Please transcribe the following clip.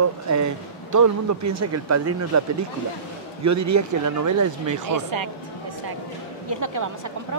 Todo el mundo piensa que El Padrino es la película. Yo diría que la novela es mejor. Exacto, exacto. Y es lo que vamos a comprobar.